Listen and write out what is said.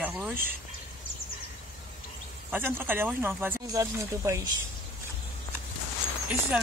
Arroz. Fazendo troca de arroz não, fazendo usados no teu país. Esses.